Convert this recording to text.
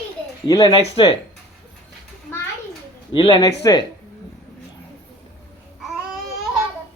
இல்லை, நெக்ஸ்ட்டு. இல்லை, நெக்ஸ்ட்டு.